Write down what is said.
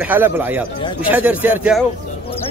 حاله بالعياط. وشحال دار السعر تاعو؟